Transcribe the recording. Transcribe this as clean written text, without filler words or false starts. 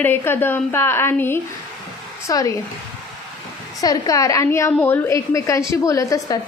कदंबा आणि सरकार आणि अमोल एकमेकांशी बोलत असतात.